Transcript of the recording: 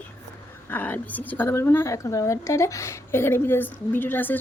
আর বেশি কিছু কথা বলবো না এখন। টাটা। এখানে ভিডিওটা শেষ।